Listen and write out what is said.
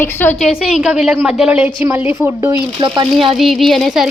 Next వచ్చేసి ఇంకా వీళ్ళకి మధ్యలో లేచి మళ్ళీ ఫుడ్, ఇంట్లో పని అది ఇది అనేసరికి.